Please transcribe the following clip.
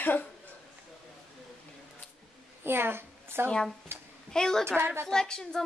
Yeah. So. Yeah. Hey, look, our reflections on.